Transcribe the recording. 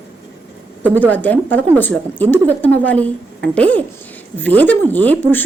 9వ అధ్యాయం 11వ శ్లోకం. ఎందుకు వ్యక్తం అవ్వాలి అంటే వేదము ఏ పురుషుడు